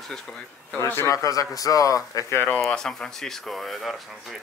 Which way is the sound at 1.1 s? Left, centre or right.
Left.